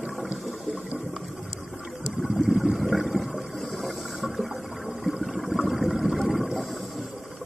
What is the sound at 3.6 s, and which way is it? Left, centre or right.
Water, centre.